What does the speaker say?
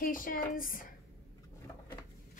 Patients.